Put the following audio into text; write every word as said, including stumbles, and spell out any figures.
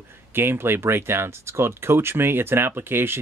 gameplay breakdowns. It's called Coach Me. It's an application.